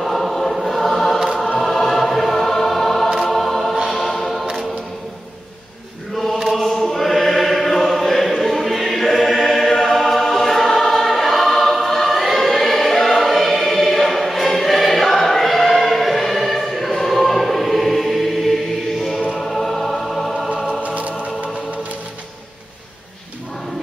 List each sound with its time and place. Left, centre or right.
0.0 s choir: centre
6.5 s choir: centre
18.9 s chant: centre
19.3 s choir: centre
20.8 s music: right